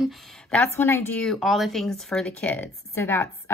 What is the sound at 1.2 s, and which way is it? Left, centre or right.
Speech, centre.